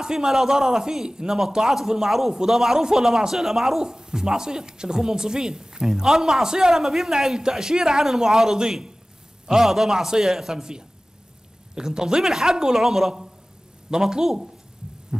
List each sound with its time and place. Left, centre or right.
0.0 s a woman's voice: right
1.3 s a man's voice: centre
3.8 s a woman's voice: right
6.4 s a woman's voice: right
6.7 s a man's voice: centre
7.3 s a woman's voice: right